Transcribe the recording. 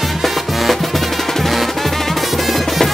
(no speech)